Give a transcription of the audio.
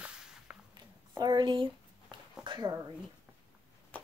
30 Curry.